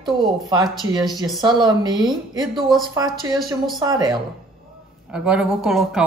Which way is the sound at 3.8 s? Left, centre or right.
Centre.